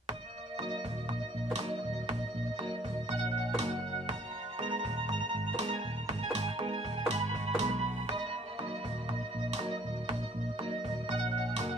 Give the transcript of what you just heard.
(no speech)